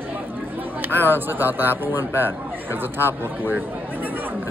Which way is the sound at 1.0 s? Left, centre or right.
Right.